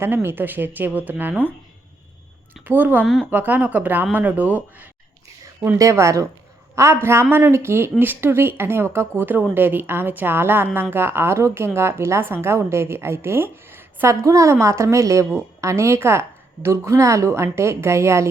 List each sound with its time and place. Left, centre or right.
0.0 s speech: right
2.6 s speech: right
5.7 s a woman's voice: right
14.3 s a woman's voice: right